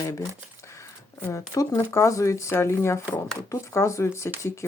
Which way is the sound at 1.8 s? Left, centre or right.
Left.